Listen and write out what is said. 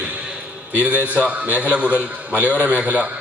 തീരദേശ മേഖല മുതൽ മലയോര മേഖല.